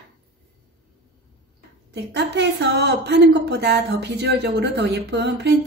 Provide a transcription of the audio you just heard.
네, 카페에서 파는 것보다 더 비주얼적으로 더 예쁜.